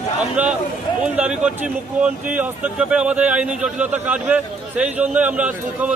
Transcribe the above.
আমরা মূল দাবি করছি মুখ্যমন্ত্রী হস্তক্ষেপে আমাদের আইনি জটিলতা কাটবে, সেই জন্যই আমরা আজ মুখ্যমন্ত্রী।